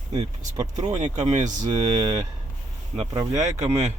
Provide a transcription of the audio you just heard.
Ну, з парктроніками, з направляйками.